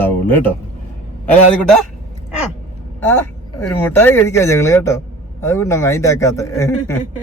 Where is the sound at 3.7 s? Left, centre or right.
Centre.